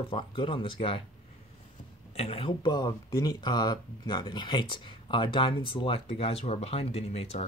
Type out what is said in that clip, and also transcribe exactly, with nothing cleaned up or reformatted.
Good on this guy. And I hope uh, Vinny, uh, not Vinimates, uh, Diamond Select, the guys who are behind Vinimates, are.